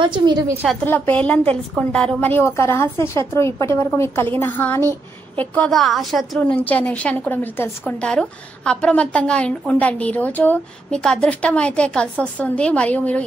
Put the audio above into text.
రోజు మీరు మీ శత్రువుల పేర్లను తెలుసుకుంటారు. మరియు ఒక రహస్య శత్రువు ఇప్పటి వరకు మీకు కలిగిన హాని ఎక్కువగా ఆ శత్రువు నుంచి అనే విషయాన్ని కూడా మీరు తెలుసుకుంటారు. అప్రమత్తంగా ఉండండి. ఈరోజు మీకు అదృష్టం అయితే కలిసి వస్తుంది. మరియు మీరు